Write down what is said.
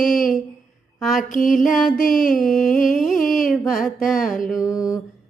అఖిల దేవతలు.